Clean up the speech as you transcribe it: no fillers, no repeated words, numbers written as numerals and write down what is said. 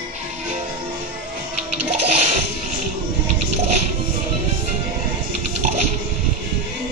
(no speech)